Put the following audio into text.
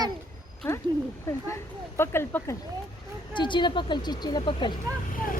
हा? पकल पकल, चिचीला पकल, चिचीला पकल.